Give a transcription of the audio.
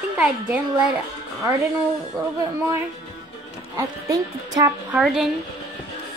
Think I did let it harden a little bit more. I think the top hardened.